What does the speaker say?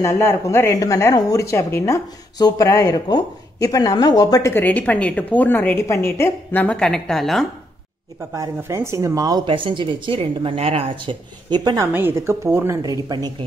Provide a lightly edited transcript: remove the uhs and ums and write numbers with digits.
நல்லா இருக்குங்க. 2 மணி நேரம் ஊறிச்சு அப்படின்னா சூப்பராக இருக்கும். இப்போ நம்ம ஒப்பட்டுக்கு ரெடி பண்ணிட்டு பூர்ணம் ரெடி பண்ணிட்டு நம்ம கனெக்ட் ஆகலாம். இப்போ பாருங்கள் ஃப்ரெண்ட்ஸ், இந்த மாவு பிசைஞ்சு வச்சு 2 மணி நேரம் ஆச்சு. இப்போ நம்ம இதுக்கு பூர்ணம் ரெடி பண்ணிக்கலாம்.